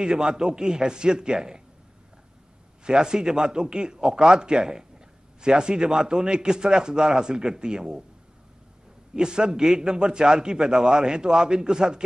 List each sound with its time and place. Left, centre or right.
0.0 s a man's voice: right
2.8 s a man's voice: right
9.1 s a man's voice: right